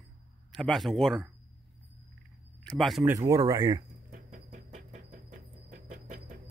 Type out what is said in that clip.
How about some water? How about some of this water right here?